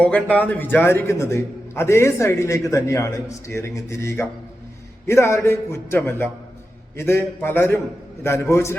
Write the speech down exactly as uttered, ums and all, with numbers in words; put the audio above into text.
പോകണ്ടെന്ന് വിചാരിക്കുന്നത് അതേ സൈഡിലേക്ക് തന്നെയാണ് സ്റ്റിയറിംഗ് തിരിയുക. ഇതാരുടെയും കുറ്റമല്ല, ഇത് പലരും ഇത് അനുഭവിച്ചിട്ടുണ്ട്.